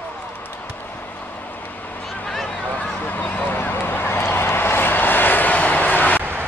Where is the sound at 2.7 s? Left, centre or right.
Left.